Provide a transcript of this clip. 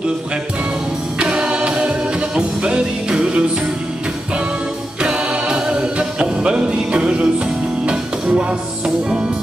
De vrai bancal. On me dit que je suis bancal. On me dit que je suis poisson.